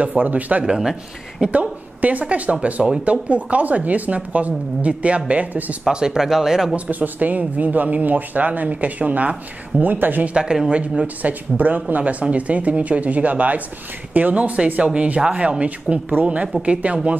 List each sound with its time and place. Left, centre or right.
0.0 s speech: right
0.7 s speech: centre
1.5 s a woman's voice: right
5.5 s speech: right
5.9 s speech: centre
6.9 s speech: right
9.8 s speech: right
10.3 s speech: right
11.5 s speech: right